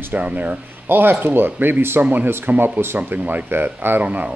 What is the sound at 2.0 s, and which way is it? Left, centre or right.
Speech, right.